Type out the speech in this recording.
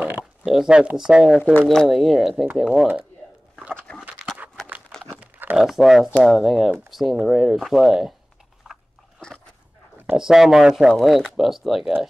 It was like the second or third game of the year. I think they won it. That's the last time I think I've seen the Raiders play. I saw Marshawn Lynch bust like a